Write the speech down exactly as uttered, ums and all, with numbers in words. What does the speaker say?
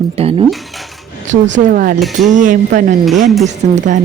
ఉంటాను. చూసే వాళ్ళకి ఏం పని ఉంది అనిపిస్తుంది కానీ.